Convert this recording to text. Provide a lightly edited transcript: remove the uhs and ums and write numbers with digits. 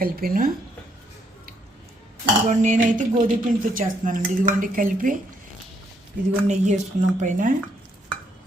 కలిపాను. ఇదిగోండి, నేనైతే గోధుమ పిండితో చేస్తున్నానండి. ఇదిగోండి కలిపి, ఇదిగోండి నెయ్యి వేసుకున్నాం పైన.